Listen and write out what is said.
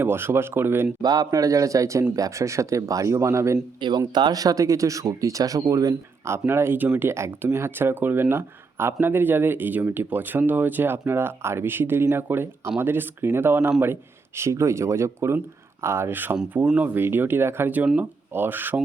বসবাস করবেন বা আপনারা যারা চাইছেন ব্যবসার সাথে বাড়িও বানাবেন এবং তার সাথে কিছু সবজি চাষও করবেন, আপনারা এই জমিটি একদমই হাতছাড়া করবেন না। আপনাদের যাদের এই জমিটি পছন্দ হয়েছে, আপনারা আর বেশি দেরি না করে আমাদের স্ক্রিনে দেওয়া নাম্বারে শীঘ্রই যোগাযোগ করুন। আর সম্পূর্ণ ভিডিওটি দেখার জন্য অসংখ্য।